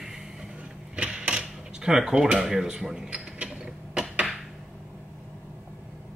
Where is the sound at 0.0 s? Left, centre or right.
Centre.